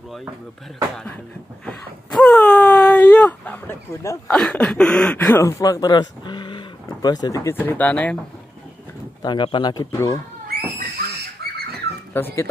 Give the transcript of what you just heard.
Warahmatullahi wabarakatuh. Bayo. Tak pedek bonang. Vlog terus. Bos, jadi ki ceritane tanggapan lagi, Bro. Terus kita.